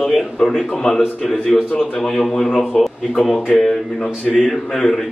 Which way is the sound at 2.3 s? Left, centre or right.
Centre.